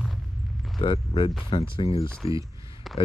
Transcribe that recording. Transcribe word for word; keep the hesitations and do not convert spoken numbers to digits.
That red fencing is the